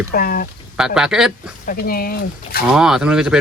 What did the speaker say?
ปลา ปลากระเอ็ด ปลากระแยง อ๋อทางนู้นก็จะเป็น